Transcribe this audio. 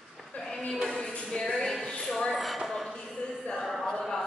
So Amy, we're doing very short little pieces that are all about.